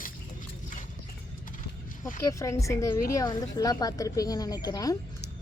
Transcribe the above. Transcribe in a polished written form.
Okay friends, இந்த video வந்து ஃபுல்லாக பார்த்துருப்பீங்கன்னு நினைக்கிறேன்.